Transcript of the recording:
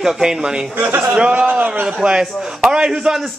Cocaine money. Just throw it all over the place. All right, who's on the